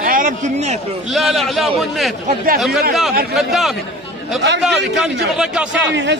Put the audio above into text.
حاربت الناتو. لا لا لا، مو الناتو، القذافي كان يجيب الرقاصات.